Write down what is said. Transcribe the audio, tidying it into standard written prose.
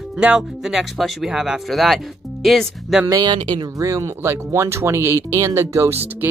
Now, the next plushie we have after that is the man in room like 128 and the ghost.